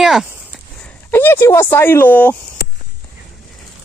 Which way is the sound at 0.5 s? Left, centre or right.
Centre.